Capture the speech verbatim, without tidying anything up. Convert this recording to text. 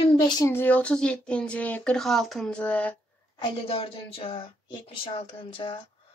iyirmi beşinci, otuz yeddinci, qırx altıncı, əlli dördüncü, yetmiş altıncı.